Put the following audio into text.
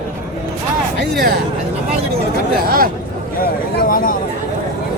ஐயரே, அது நம்ம.